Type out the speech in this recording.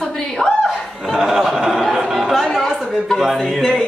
Sobre... Oh! Com a nossa bebê, você entende?